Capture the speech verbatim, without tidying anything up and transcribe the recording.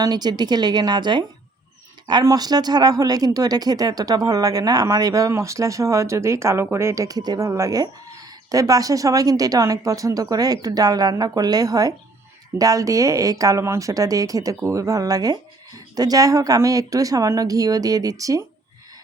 নিচের দিকে লেগে না যায়। আর মশলা ছাড়া হলে কিন্তু এটা খেতে এতটা ভালো লাগে না। আমার এভাবে মশলা সহ যদি কালো করে এটা খেতে ভালো লাগে। তাই বাসায় সবাই কিন্তু এটা অনেক পছন্দ করে। একটু ডাল রান্না করলেই হয়, ডাল দিয়ে এই কালো মাংসটা দিয়ে খেতে খুবই ভালো লাগে। তো যাই হোক, আমি একটু সামান্য ঘিও দিয়ে দিচ্ছি।